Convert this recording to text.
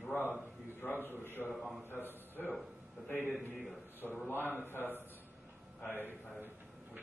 Drugged, these drugs would have showed up on the tests too, but they didn't either. So to rely on the tests, I would